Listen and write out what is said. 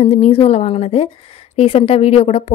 வந்து மீஷோவில் வாங்கினது. ரீசெண்டாக வீடியோ கூட.